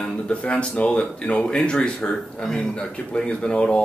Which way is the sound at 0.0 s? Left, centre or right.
Left.